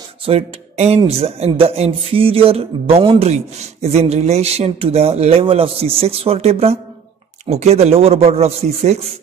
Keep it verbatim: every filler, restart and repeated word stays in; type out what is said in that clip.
So it ends in the inferior boundary is in relation to the level of C six vertebra. Okay, the lower border of C six.